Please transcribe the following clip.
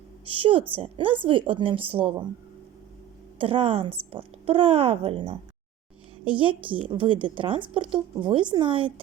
Що це? Назви одним словом. Транспорт. Правильно. Які види транспорту ви знаєте?